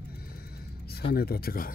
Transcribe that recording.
산에 도착.